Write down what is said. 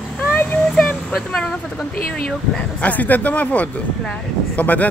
Ay, Yusen, ¿puedo tomar una foto contigo? Y yo, claro. ¿Así te toma foto? Claro. Con bastante.